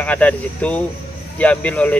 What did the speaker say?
Ada di situ diambil oleh.